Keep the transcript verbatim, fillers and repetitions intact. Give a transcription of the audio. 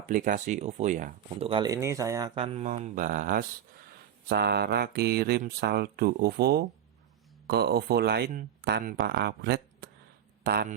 Aplikasi OVO ya. Untuk kali ini saya akan membahas cara kirim saldo OVO ke OVO lain tanpa upgrade, tanpa.